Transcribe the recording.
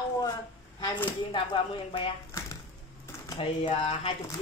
20 viên 30 ampe thì 20.